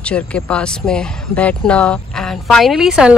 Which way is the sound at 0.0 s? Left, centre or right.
Centre.